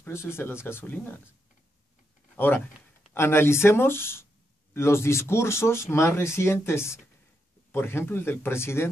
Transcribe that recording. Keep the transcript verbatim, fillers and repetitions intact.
Precios de las gasolinas. Ahora, analicemos los discursos más recientes, por ejemplo, el del presidente.